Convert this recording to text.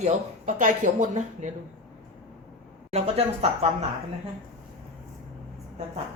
ขียวประกายเขียวหมดนะเดี๋ยวดู เราก็จะมาสับความหนากันนะฮะ จะสับ